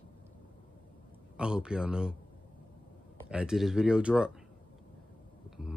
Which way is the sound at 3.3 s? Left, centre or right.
Centre.